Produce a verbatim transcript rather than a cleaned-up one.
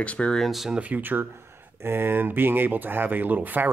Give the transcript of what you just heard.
Experience in the future, and being able to have a little Faraday.